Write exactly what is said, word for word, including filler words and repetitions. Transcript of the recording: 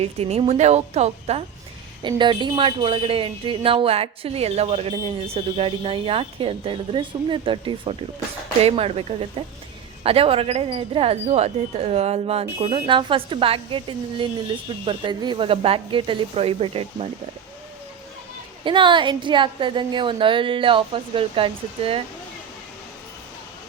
ಹೇಳ್ತೀನಿ ಮುಂದೆ ಹೋಗ್ತಾ ಹೋಗ್ತಾ. And D mart ಒಳಗಡೆ ಎಂಟ್ರಿ. ನಾವು ಆ್ಯಕ್ಚುಲಿ ಎಲ್ಲ ಹೊರಗಡೆನೇ ನಿಲ್ಲಿಸೋದು ಗಾಡಿನ. ಯಾಕೆ ಅಂತ ಹೇಳಿದ್ರೆ, ಸುಮ್ಮನೆ thirty forty rupees pay ಮಾಡಬೇಕಾಗತ್ತೆ. ಅದೇ ಹೊರಗಡೆನೇ ಇದ್ದರೆ ಅಲ್ಲೂ ಅದೇ ತ ಅಲ್ವಾ ಅಂದ್ಕೊಂಡು ನಾವು ಫಸ್ಟ್ ಬ್ಯಾಕ್ ಗೇಟಲ್ಲಿ ನಿಲ್ಲಿಸ್ಬಿಟ್ಟು ಬರ್ತಾಯಿದ್ವಿ. ಇವಾಗ ಬ್ಯಾಕ್ ಗೇಟಲ್ಲಿ ಪ್ರೊಹಿಬಿಟೆಡ್ ಮಾಡಿದ್ದಾರೆ. ಇನ್ನು ಎಂಟ್ರಿ ಆಗ್ತಾ ಇದ್ದಂಗೆ ಒಂದೊಳ್ಳೆ ಆಫರ್ಸ್ಗಳು ಕಾಣಿಸುತ್ತೆ.